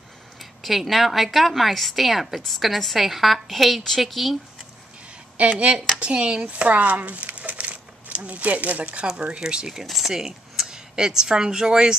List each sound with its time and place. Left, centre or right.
0.4 s speech: centre
5.4 s speech: right
6.7 s speech: right
9.4 s speech: centre
9.8 s speech: centre
10.2 s speech: centre